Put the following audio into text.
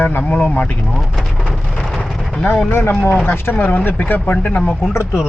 நம்மளும் மாட்டிக்கணும். என்ன ஒன்று, நம்ம கஸ்டமர் வந்து பிக்கப் பண்ணிட்டு நம்ம குன்றத்தூர்.